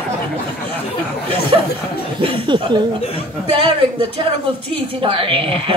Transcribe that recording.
Baring the terrible teeth, you know.